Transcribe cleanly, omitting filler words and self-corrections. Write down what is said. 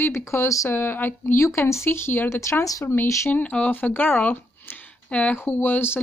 Because you can see here the transformation of a girl who was